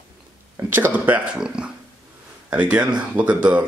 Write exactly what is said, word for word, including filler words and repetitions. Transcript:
And check out the bathroom. And again, look at the